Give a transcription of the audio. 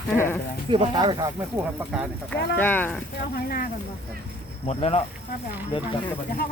ซื้อปากกาไปครับแม่คู่ครับปากกาเนี่ยครับ จ้า ไปเอาหอยนาก่อนบ่ หมดแล้วเนาะ เดินกลับไป เดี๋ยว